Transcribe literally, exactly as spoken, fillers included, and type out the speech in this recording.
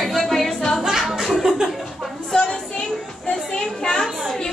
Do it by yourself. So the same, the same counts. You.